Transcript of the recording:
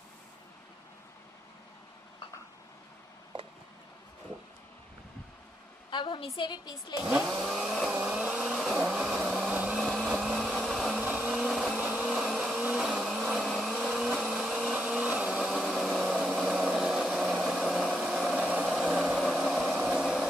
अब हम इसे भी पीस लेंगे।